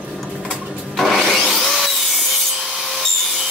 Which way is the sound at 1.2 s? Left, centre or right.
Centre.